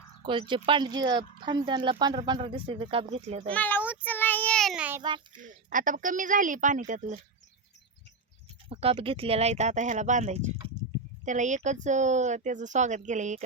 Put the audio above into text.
कोणचे पांढरी फांद्यांना पांढरं पांढरं दिसते ते काप घेतले तर. मला उचला ये नाही बाटली. आता कमी झाली पाणी त्यातलं. काप घेतलेला आहे तर आता ह्याला बांधायचे. त्याला एकच त्याचं स्वागत केलं एक.